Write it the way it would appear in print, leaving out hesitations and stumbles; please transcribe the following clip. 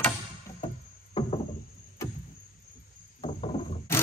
(no speech)